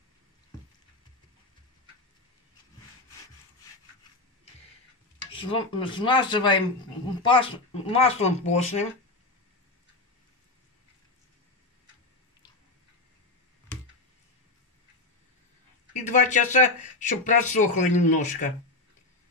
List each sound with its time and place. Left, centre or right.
5.3 s speech: centre
16.1 s speech: left